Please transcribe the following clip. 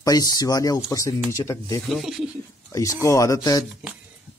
पर इस शिवालिया ऊपर से नीचे तक देख लो, इसको आदत है।